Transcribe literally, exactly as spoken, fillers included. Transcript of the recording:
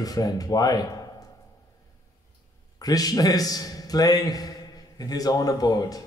Friend. Why? Krishna is playing in his own abode.